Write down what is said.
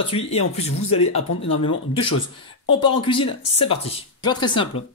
Gratuit et en plus vous allez apprendre énormément de choses. On part en cuisine, c'est parti. Je vais très simple.